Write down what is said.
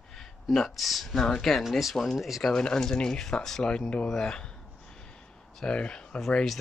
Nuts. Now again, this one is going underneath that sliding door there. So I've raised